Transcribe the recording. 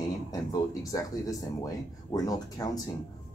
And vote exactly the same way. We're not counting.